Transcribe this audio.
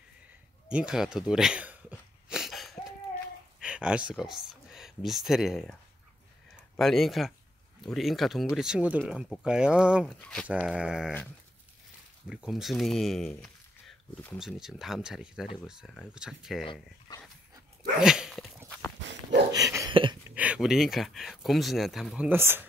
잉카가 더 노래요. 알 수가 없어. 미스테리예요. 빨리 잉카, 우리 잉카 동굴이 친구들 한번 볼까요? 보자. 우리 곰순이 지금 다음 차례 기다리고 있어요. 아이고 착해. 우리 잉카 곰순이한테 한번 혼났어.